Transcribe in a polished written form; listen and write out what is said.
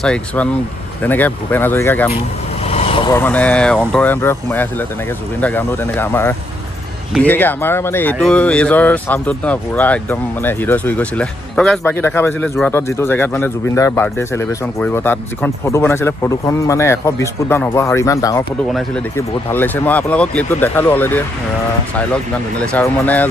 কিছুমান তেনেকৈ ভূপেন হাজৰিকাৰ গান চবৰ মানে অন্তৰে অন্তৰে সোমাই আছিলে, তেনেকৈ জুবিন দাৰ গানো তেনেকৈ আমাৰ বিশেষকৈ আমাৰ মানে এইটো এজৰ চামটোত ন পূৰা একদম মানে হৃদয় চুই গৈছিলে। তো গাইজ, বাকী দেখা পাইছিলে যোৰহাটত যিটো জেগাত মানে জুবিন দাৰ বাৰ্থডে চেলিব্ৰেশ্যন কৰিব, তাত যিখন ফটো বনাইছিলে, ফটোখন মানে 120 ফুটমান হ'ব আৰু ইমান ডাঙৰ ফটো বনাইছিলে, দেখি বহুত ভাল লাগিছে। মই আপোনালোকক ক্লিপটোত দেখালোঁ অলৰেডি, চাই লওক কিমান ধুনীয়া লাগিছে। আৰু মানে।